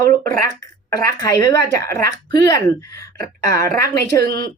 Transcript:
รักใครไม่ว่าจะรักเพื่อน รักในเชิง